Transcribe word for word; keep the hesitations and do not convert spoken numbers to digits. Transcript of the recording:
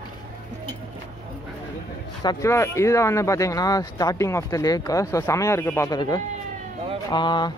So ஆக்சுவலாக இதுதான் வந்து பார்த்தீங்கன்னா starting of the lake. So செமையாக இருக்குது பார்க்குறதுக்கு.